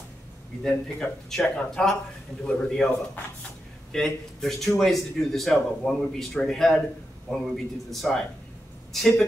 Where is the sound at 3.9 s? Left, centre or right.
Centre.